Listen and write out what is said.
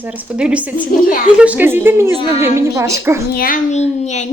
Зараз подивлюся ціну. Ілюшка, зійди мені з ноги, мені важко. Нямі.